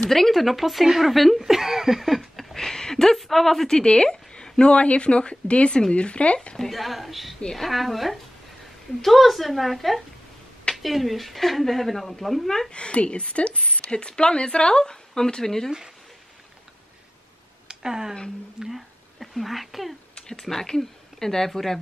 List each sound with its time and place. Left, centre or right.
0.0 s speech: centre
2.3 s a sound: centre
3.2 s speech: centre
3.6 s speech: left
4.6 s speech: left
6.7 s speech: centre
12.7 s speech: left; by 15.7 s centre
17.6 s a sound: right
18.6 s speech: centre
20.2 s a sound: left
20.4 s speech: centre